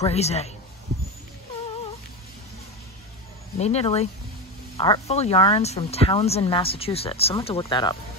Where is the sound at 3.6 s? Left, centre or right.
Centre.